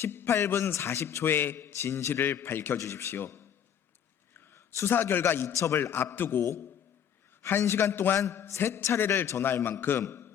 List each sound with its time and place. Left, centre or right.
0.0 s a sound: left
0.3 s a man's voice: left
1.5 s a man's voice: left
2.7 s a man's voice: left
4.5 s a man's voice: left
7.4 s a man's voice: left
8.2 s a man's voice: left
10.0 s speech: left